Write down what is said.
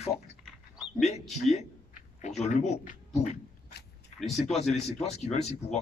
Forte, mais qui est, osons le mot, pourrie. Les Sétoises et les Sétois, ce qu'ils veulent, c'est pouvoir